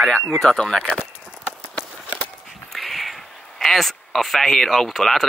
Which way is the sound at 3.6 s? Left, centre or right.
Centre.